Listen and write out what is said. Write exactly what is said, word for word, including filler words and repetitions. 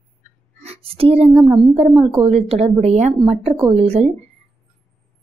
ஸ்ரீரங்கம் நம்பெருமாள் கோயில் தொடர்புடைய மற்ற கோயில்கள்.